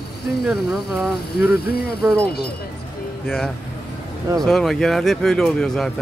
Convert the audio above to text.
Dinlerim ha. Yürüdün ya böyle oldu. Ya. Evet. Sorma, genelde hep öyle oluyor zaten.